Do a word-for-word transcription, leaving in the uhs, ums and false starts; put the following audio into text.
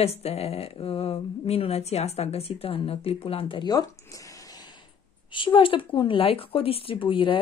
Peste uh, minunăția asta găsită în clipul anterior. Și vă aștept cu un like, cu o distribuire.